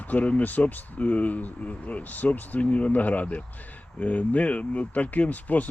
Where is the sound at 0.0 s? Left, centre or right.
Left.